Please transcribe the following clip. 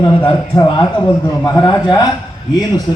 ನನಗೆ ಅರ್ಥವಾಗವಲ್ದು ಮಹಾರಾಜ, ಏನು.